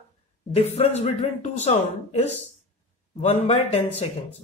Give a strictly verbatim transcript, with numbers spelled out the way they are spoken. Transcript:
Difference between two sound is one by ten seconds.